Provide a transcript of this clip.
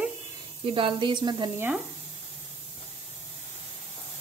ये डाल दी इसमें धनिया।